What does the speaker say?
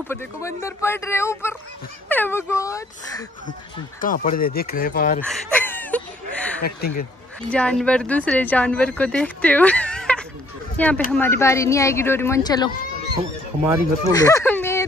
ऊपर देखो बंदर पड़ रहे हैं ऊपर। हे भगवान, कहाँ पड़ रहे देख रहे पार एक्टिंग। जानवर दूसरे जानवर को देखते हुए। यहाँ पे हमारी बारी नहीं आएगी डोरेमोन, चलो। हमारी मत बोलो। मेरी।